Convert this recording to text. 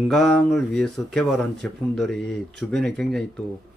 건강을 위해서 개발한 제품들이 주변에 굉장히 또